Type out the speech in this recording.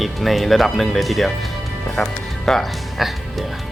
อีกในระดับหนึ่งเลยทีเดียว นะครับ ก็อ่ะเดี๋ยว